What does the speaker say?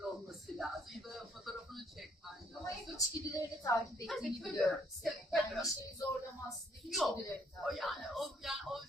Olması lazım. Ya da fotoğrafını çekmen lazım. Ama hep içgüdülerini takip ettiğini biliyorum senin. Yani bir şeyi zorlamazsın, hep Yok. içgüdülerini takip O yani.